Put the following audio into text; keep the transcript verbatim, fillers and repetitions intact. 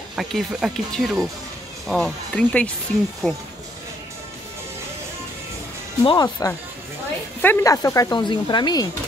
Aqui, aqui tirou. Ó, trinta e cinco. Moça, você me dá seu cartãozinho pra mim?